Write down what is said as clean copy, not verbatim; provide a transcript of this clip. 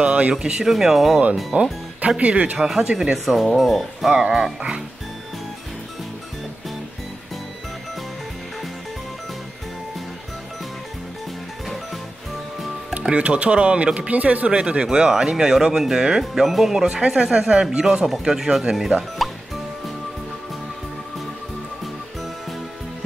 이렇게 싫으면 탈피를 잘 하지 그랬어. 그리고 저처럼 이렇게 핀셋으로 해도 되고요. 아니면 여러분들 면봉으로 살살살살 밀어서 벗겨주셔도 됩니다.